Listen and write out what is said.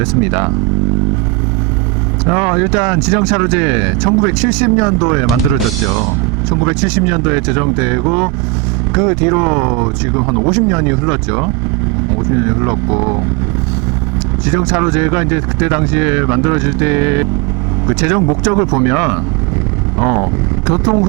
했습니다. 일단 지정차로제 1970년도에 만들어졌죠. 1970년도에 제정되고 그 뒤로 지금 한 50년이 흘렀죠. 50년이 흘렀고, 지정차로제가 이제 그때 당시에 만들어질 때 그 제정 목적을 보면 교통